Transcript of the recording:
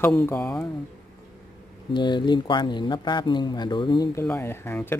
Không có liên quan đến lắp ráp, nhưng mà đối với những cái loại hàng chất.